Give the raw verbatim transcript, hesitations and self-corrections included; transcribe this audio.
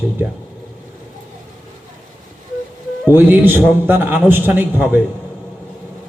সেইটা। ওই দিন সন্তান আনুষ্ঠানিকভাবে।